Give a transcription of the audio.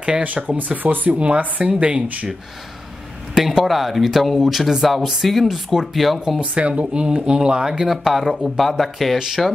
Kesha como se fosse um ascendente temporário. Então, utilizar o signo de Escorpião como sendo um Lagna para o Badakesha.